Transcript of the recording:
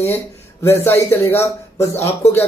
है, वैसा ही चलेगा। बस आपको क्या